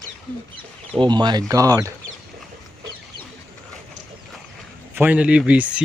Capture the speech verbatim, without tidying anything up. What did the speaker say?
Oh my God. Finally we see.